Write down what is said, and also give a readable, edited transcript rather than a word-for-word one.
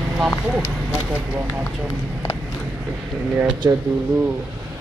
60 ada dua macam. Ini aja dulu.